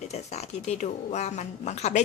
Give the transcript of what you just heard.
ดี๋ยวจะสาธิตให้ดูว่ามันบังคับได้